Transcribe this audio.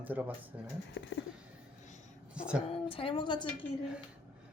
들어봤어요. 진짜. 잘 먹어주기를.